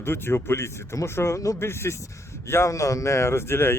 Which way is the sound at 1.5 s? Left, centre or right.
Left.